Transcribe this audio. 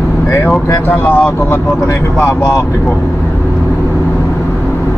Ei oikein tällä autolla tuota niin hyvää vauhti, kun.